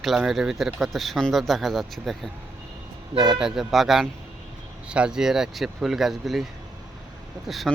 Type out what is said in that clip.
দেখলাম এটার ভিতরে কত সুন্দর দেখা যাচ্ছে। দেখেন জায়গাটা, যে বাগান সাজিয়ে রাখছে, ফুল গাছগুলি কত সুন্দর।